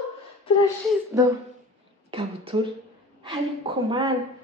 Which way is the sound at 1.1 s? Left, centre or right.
Centre.